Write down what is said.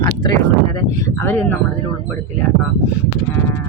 അത്രയേ ഉള്ളൂ. അല്ലാതെ അവരെയൊന്നും നമ്മളിതിൽ ഉൾപ്പെടുത്തില്ല കേട്ടോ.